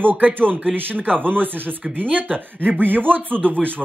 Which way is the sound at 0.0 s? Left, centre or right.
Right.